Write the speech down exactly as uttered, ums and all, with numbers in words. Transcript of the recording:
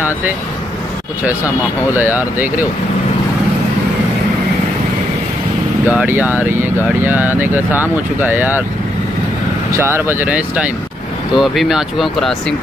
यहाँ से। कुछ ऐसा माहौल है यार, देख रहे हो गाड़ियाँ आ रही हैं, गाड़ियाँ आने का शाम हो चुका है यार, चार बज रहे हैं इस टाइम। तो अभी मैं आ चुका हूँ क्रॉसिंग।